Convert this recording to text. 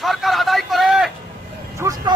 সরকার আদায় করে সুষ্ঠু।